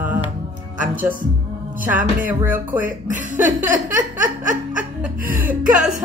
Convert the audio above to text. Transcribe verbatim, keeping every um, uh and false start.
Um, I'm just chiming in real quick because.